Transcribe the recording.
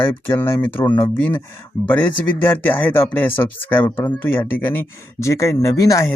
केलं नाही मित्रो. नवीन बरेच विद्यार्थी आहेत आपले सबस्क्रायबर, परंतु या ठिकाणी जे काही नवीन आहेत.